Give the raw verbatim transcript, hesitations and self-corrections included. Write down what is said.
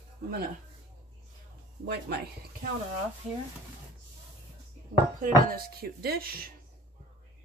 I'm gonna wipe my counter off here. I'm gonna put it in this cute dish.